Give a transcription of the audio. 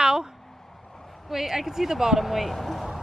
Wait, I can see the bottom, wait.